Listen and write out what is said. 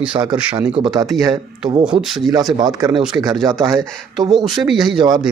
आकर शानी को बताती है तो वो खुद सजीला से बात करने उसके घर जाता है तो वो उसे भी यही जवाब।